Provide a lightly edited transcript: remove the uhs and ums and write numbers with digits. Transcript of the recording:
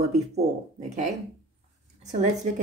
Before, okay? So let's look